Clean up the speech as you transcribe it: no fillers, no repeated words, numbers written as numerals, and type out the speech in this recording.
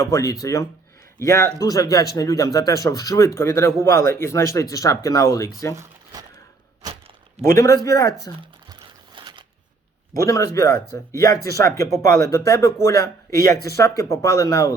Поліцію. Я дуже вдячний людям за те, що швидко відреагували і знайшли ці шапки на OLX. Будемо розбиратися. Будемо розбиратися, як ці шапки попали до тебе, Коля, і як ці шапки попали на OLX.